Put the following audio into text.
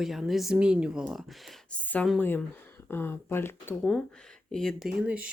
Я не змінювала самим пальто. Єдине,